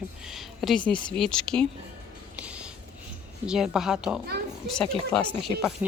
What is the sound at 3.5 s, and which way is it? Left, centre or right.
Speech, centre.